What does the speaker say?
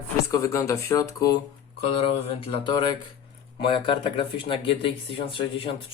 Wszystko wygląda w środku, kolorowy wentylatorek, moja karta graficzna GTX 1060.